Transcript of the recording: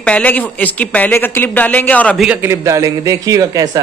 इसकी पहले का क्लिप डालेंगे और अभी का क्लिप डालेंगे, देखिएगा कैसा।